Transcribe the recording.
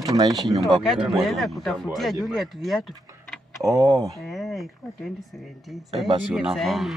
Tunaishi nyumba kubwa. Wakati tulienda kutafutia Juliet viatu. Oh. Eh, ilikuwa 2017. Sasa Basi unafaa. Juliet sasa ni.